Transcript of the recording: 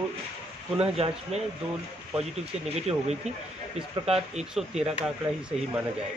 पुनः जांच में 2 पॉजिटिव से नेगेटिव हो गई थी। इस प्रकार 113 का आंकड़ा ही सही माना जाएगा।